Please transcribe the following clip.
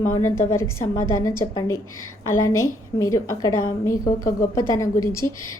మౌనంతో వారికి సమాధానం చెప్పండి. అలానే మీరు అక్కడ మీకు ఒక గొప్పతనం గురించి.